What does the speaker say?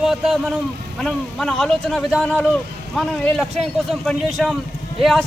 తర్వాత మనం మన ఆలోచన విధానాలు, మనం ఏ లక్ష్యం కోసం పనిచేశాం, ఏ ఆశ.